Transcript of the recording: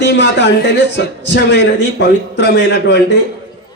మాత అంటేనే స్వచ్ఛమైనది, పవిత్రమైనటువంటి.